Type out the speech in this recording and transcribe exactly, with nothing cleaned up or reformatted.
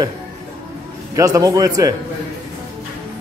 Gazda, mogu ve ce?